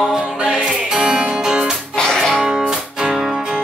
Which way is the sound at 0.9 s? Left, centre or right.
Centre.